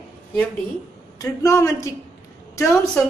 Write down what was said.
எப்படி trigonometric terms வந்து.